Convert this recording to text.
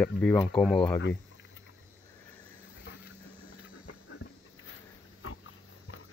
Vivan cómodos aquí.